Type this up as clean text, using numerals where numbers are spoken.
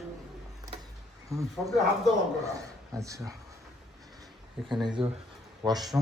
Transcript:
সবটা হাত দেওয়া করা। আচ্ছা, এখানে এই যে ওয়াশরুম।